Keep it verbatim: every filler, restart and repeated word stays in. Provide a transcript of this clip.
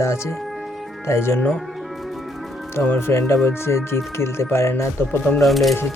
আছে, তাই জন্য। তো আমার ফ্রেন্ডটা বলছে জিৎ খেলতে পারে না। তো প্রথম রাউন্ডে এসে।